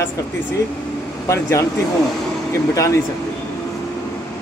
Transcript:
करती सी, पर जानती हूँ कि मिटा नहीं सकती।